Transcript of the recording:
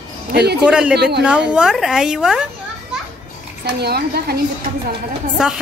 الكرة اللي بتنور. أيوه. ثانية واحدة، حنين بتحافظ على حاجاتها. صح.